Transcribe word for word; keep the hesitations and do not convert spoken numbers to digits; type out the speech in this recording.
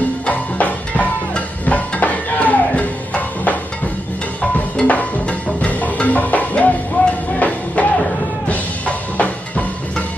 (no speech)